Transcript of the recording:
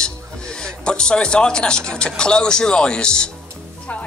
But so if I can ask you to close your eyes.